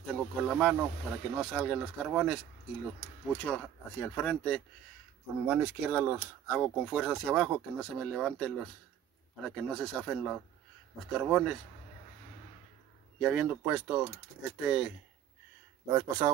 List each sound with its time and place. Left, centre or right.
0.0 s speech: centre
9.6 s speech: centre
13.2 s speech: centre
15.9 s speech: centre